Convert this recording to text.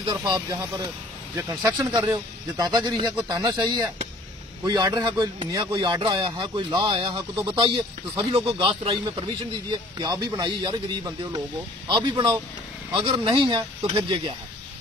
तरफ आप जहाँ पर ये कंस्ट्रक्शन कर रहे हो, ये दादागिरी है, कोई तानाशाही है, कोई ऑर्डर है, कोई नया कोई ऑर्डर आया है, कोई लॉ आया है, तो बताइए। तो सभी लोगों को घास चराई में परमिशन दीजिए कि आप भी बनाइए यार, गरीब बंदे हो लोग हो, आप भी बनाओ। अगर नहीं है तो फिर ये क्या है?